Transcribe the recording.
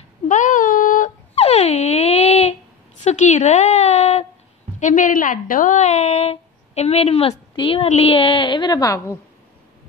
बाऊ, ए सुकीरत, ये मेरी लाडो है, ये मेरी मस्ती वाली है, ये मेरा बाबू।